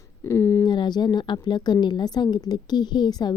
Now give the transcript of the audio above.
राजानं आपल्या कन्येला सांगितलं की हे.